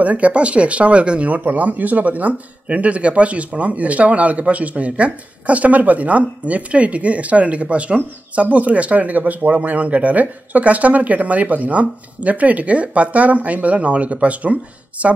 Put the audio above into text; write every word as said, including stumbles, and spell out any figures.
பார்த்தீங்கன்னா கெப்பாசிட்டி எக்ஸ்ட்ராவாக இருக்குது, நீங்கள் நோட் பண்ணலாம். யூஸ்வலாக பார்த்தீங்கன்னா ரெண்டு ரெண்டு கெப்பாசிட்டி யூஸ் பண்ணலாம். இது எக்ஸ்ட்ராவாக நாலு கெப்பாசிட்டி யூஸ் பண்ணியிருக்கேன். கஸ்டமர் பார்த்தீங்கன்னா லெஃப்ட் ரைட்டுக்கு எக்ஸ்ட்ரா ரெண்டு கெப்பாசிட்டியும் சப் ஊஃபருக்கு எக்ஸ்ட்ரா ரெண்டு கெப்பாசிட்டி போட முடியுமான்னு கேட்டார். ஸோ கஸ்டமர் கேட்ட மாதிரி பார்த்தீங்கன்னா லெஃப்ட் ரைட்டுக்கு பத்தாயிரம் ஐம்பதுல நாலு கெப்பாசிட்டியும் சப்.